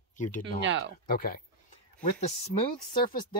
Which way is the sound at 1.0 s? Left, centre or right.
Left.